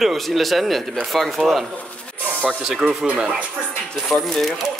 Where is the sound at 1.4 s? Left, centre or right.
Centre.